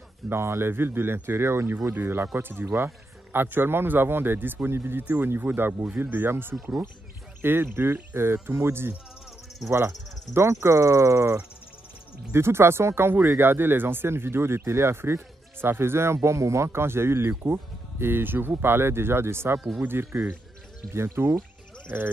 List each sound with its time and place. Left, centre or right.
0.3 s speech: right
5.0 s speech: right
8.3 s speech: right
12.3 s speech: right
13.1 s speech: right
20.9 s speech: right
21.9 s speech: right